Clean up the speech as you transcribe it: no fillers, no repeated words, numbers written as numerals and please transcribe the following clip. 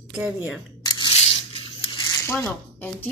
Qué bien. Bueno, entiendo.